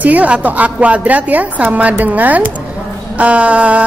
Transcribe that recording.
Atau A kuadrat ya, sama dengan